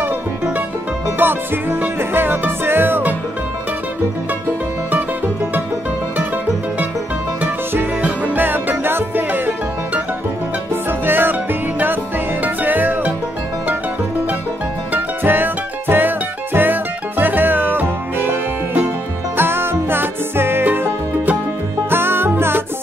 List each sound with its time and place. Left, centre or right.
1.1 s music: right
4.9 s music: right
8.0 s music: right
14.9 s music: right